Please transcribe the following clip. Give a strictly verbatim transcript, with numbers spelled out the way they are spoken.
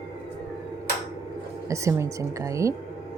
ಹಸಿಮೆಣಸಿನ್ಕಾಯಿ.